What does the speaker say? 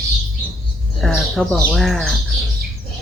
เขาบอกว่า